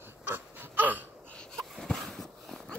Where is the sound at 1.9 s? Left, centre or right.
Centre.